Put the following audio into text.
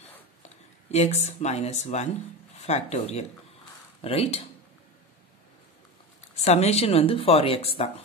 X minus 1 factorial, right? Summation வந்து for x தான்.